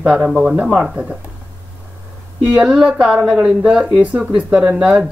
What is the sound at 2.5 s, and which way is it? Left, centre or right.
A woman's voice, centre.